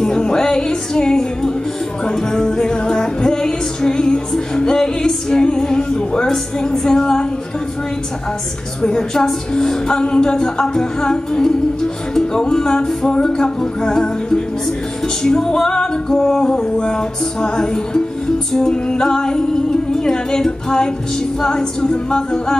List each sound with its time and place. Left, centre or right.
0.0 s music: centre
6.3 s a woman's voice: centre
8.8 s a woman's voice: centre
16.7 s music: centre
18.5 s a woman's voice: centre
21.4 s music: centre